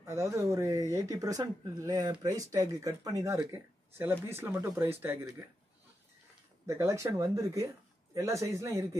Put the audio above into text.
அதாவது ஒரு 80% price take cut பண்ணி தான் இருக்குது. சில பீஸில் மட்டும் ப்ரைஸ் டேக் இருக்குது. இந்த கலெக்ஷன் வந்திருக்கு, எல்லா சைஸ்லையும் இருக்குது.